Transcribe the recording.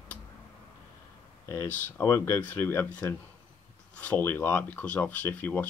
Is I won't go through everything fully, like, because obviously if you watch